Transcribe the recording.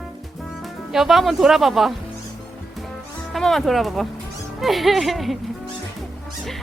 여보, 한번 돌아봐봐. 한 번만 돌아봐봐.